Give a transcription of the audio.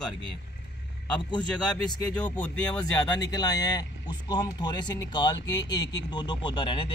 कर गए हैं। अब कुछ जगह पे इसके जो पौधे हैं वो ज़्यादा निकल आए हैं, उसको हम थोड़े से निकाल के एक एक दो दो पौधा रहने।